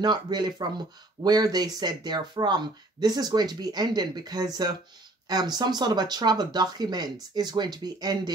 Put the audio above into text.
Not really from where they said they're from. This is going to be ending because some sort of a travel document is going to be ending.